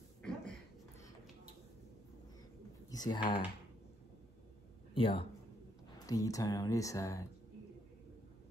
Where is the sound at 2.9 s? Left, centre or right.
Centre.